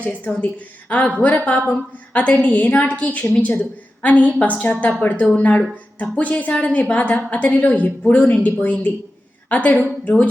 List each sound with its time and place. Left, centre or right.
0.0 s a woman's voice: left